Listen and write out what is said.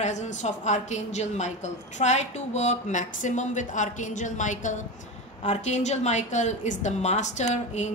Presence of Archangel Michael. Try to work maximum with Archangel Michael. Archangel Michael is the master.